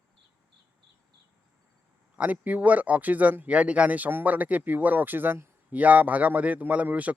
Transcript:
आणि pure oxygen या ठिकाणी 100% प्युअर ऑक्सिजन या भागामध्ये तुम्हाला मिळू शकतो.